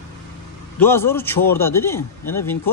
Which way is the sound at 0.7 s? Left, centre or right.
Centre.